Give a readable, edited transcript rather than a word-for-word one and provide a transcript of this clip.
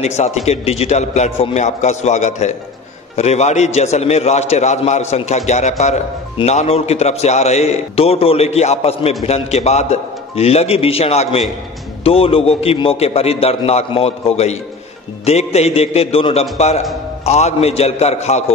दैनिक साथी के digital platform में आपका स्वागत है। रेवाड़ी जैसलमेर राष्ट्रीय राजमार्ग संख्या 11 पर नारनौल की तरफ से आ रहे दो ट्रोले की आपस में भिड़ंत के बाद लगी भीषण आग में दो लोगों की मौके पर ही दर्दनाक मौत हो गई। देखते ही देखते दोनों डंपर आग में जलकर खाक हो।